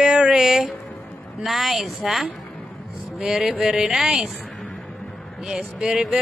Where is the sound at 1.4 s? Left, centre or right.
Centre.